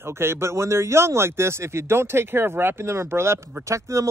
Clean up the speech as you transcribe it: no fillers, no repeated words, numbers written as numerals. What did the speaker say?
Okay, but when they're young like this, if you don't take care of wrapping them in burlap and protecting them a